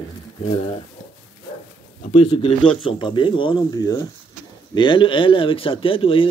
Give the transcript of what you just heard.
Voilà. Après, c'est que les autres sont pas bien gros non plus, hein. Mais elle, avec sa tête, vous voyez,